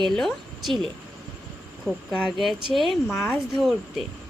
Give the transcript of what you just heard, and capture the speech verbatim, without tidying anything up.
গেল চিলে। খোকা গেছে মাছ ধরতে।